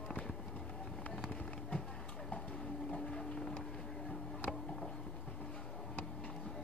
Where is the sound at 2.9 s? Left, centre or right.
Centre.